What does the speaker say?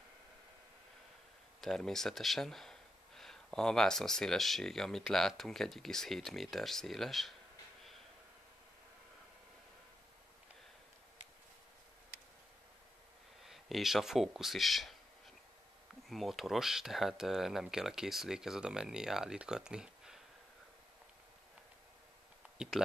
Természetesen. A vászon szélessége, amit látunk, 1,7 méter széles. És a fókusz is motoros, tehát nem kell a készülékhez oda menni, állítgatni. Itt